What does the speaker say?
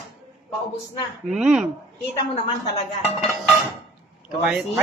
Paubos na. Kita mo naman talaga. Kabayat. See?